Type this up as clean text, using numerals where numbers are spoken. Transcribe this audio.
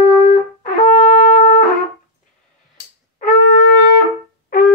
(no speech)